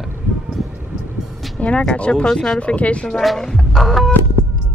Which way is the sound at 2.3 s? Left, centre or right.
Left.